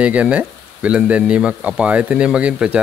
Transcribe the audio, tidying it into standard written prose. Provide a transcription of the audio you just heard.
ගැන වෙළඳ දැන්වීමක් අප ආයතනය මගින් ප්‍රචාරණය.